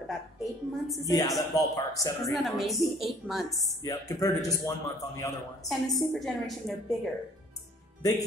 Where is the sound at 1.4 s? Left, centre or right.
Centre.